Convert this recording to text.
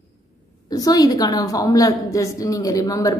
So இதுக்கான formula just நீங்கள் remember.